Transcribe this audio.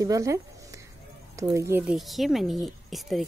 है। तो ये देखिए मैंने इस तरीके।